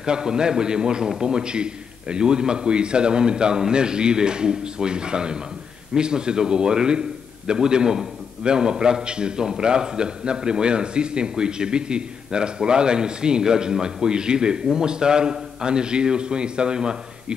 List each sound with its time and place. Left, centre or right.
0.0 s a man's voice: centre